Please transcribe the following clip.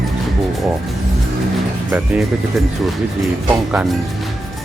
สบู่ออก แบบนี้ก็จะเป็นสูตรวิธีป้องกัน